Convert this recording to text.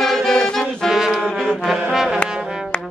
Süzülürken.